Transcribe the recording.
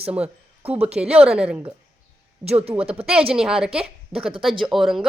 सम खूब खेल्यो रणरंग. जो तू तप तेज निहार के धकत तज औरंग.